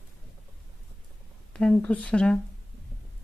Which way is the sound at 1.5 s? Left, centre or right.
Centre.